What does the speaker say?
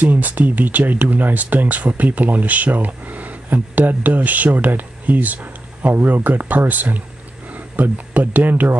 Seen Stevie J do nice things for people on the show, and that does show that he's a real good person. But then there